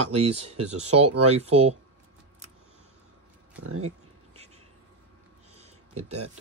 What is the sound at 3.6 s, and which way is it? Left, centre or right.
Speech, right.